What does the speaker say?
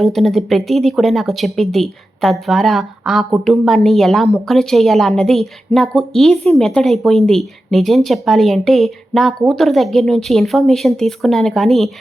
జరుగుతున్నది ప్రతిదీ కూడా నాకు చెప్పిద్ది. తద్వారా ఆ కుటుంబాన్ని ఎలా ముక్కలు చేయాలా అన్నది నాకు ఈజీ మెథడ్ అయిపోయింది. నిజం చెప్పాలి అంటే నా కూతురు దగ్గర నుంచి ఇన్ఫర్మేషన్ తీసుకున్నాను, కానీ